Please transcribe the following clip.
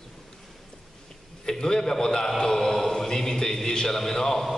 E noi abbiamo dato un limite di 10 alla meno 8.